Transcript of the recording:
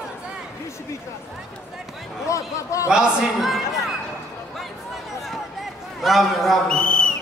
Балл синим. Равный, равный.